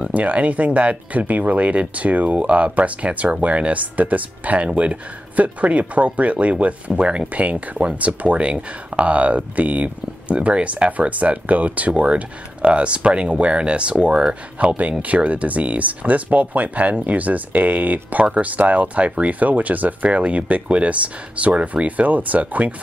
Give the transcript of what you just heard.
You know, anything that could be related to breast cancer awareness, that this pen would fit pretty appropriately with wearing pink or supporting the various efforts that go toward spreading awareness or helping cure the disease. This ballpoint pen uses a Parker style type refill, which is a fairly ubiquitous sort of refill. It's a Quink.